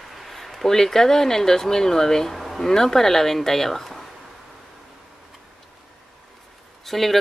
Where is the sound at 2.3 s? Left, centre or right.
Centre.